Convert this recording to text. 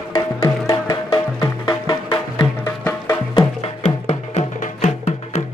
(no speech)